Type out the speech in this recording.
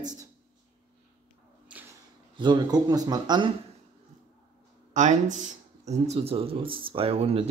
So, wir gucken uns mal an. Eins sind so zwei runde.